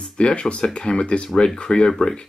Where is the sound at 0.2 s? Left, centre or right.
Left.